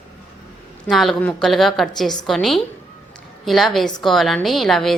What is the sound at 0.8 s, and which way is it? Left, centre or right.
A woman's voice, centre.